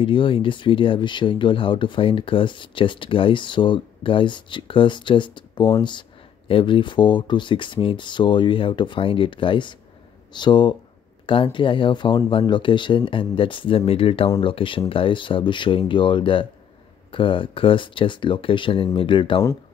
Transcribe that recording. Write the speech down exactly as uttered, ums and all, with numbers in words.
Video in this video I will be showing you all how to find cursed chest, guys. So guys, cursed chest spawns every four to six minutes, so you have to find it, guys. So currently I have found one location, and that's the Middletown location, guys. So I'll be showing you all the cursed chest location in Middletown.